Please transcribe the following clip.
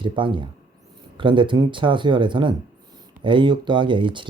A7이 빵이야. 그런데 등차 수열에서는 A6 더하기 A7이